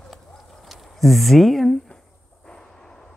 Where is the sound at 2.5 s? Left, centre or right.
Centre.